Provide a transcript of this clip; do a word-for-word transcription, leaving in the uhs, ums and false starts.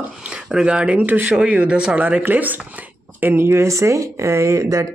Regarding to show you the solar eclipse in U S A, uh, that.